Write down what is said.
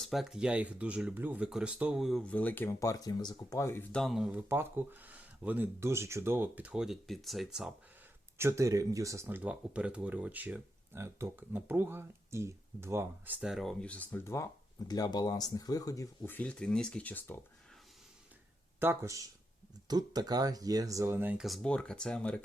Аспект, я їх дуже люблю, використовую, великими партіями закупаю, і в даному випадку вони дуже чудово підходять під цей ЦАП. 4 Muses 02 у перетворювачі ток напруга і 2 стерео Muses 02 для балансних виходів у фільтрі низьких частот. Також тут така є зелененька зборка, це американська.